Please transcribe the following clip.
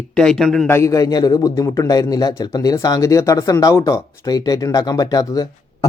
ആയിട്ടുണ്ട് ഉണ്ടാക്കി കഴിഞ്ഞാൽ ഒരു ബുദ്ധിമുട്ടുണ്ടായിരുന്നില്ല. ചിലപ്പോൾ എന്തെങ്കിലും സാങ്കേതിക തടസ്സം ഉണ്ടാവും കേട്ടോ, സ്ട്രെയിറ്റ് ആയിട്ട് ഉണ്ടാക്കാൻ പറ്റാത്തത്.